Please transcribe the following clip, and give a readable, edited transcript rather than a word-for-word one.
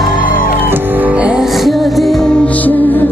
איך יודעים?